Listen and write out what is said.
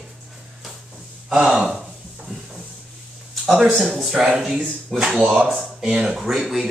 Other simple strategies with blogs and a great way